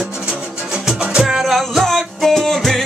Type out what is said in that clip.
A better life for me.